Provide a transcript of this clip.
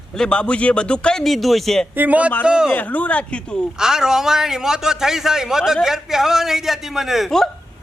એટલે બાબુજીએ બધું કહી દીધું છે. ઈ મોત મારું બહેણું રાખ્યું તું. આ રોમાયણ ઈમો તો થઈ છે, ઈમો તો ઘેર પહેવા નહીં દેતી મને. હું?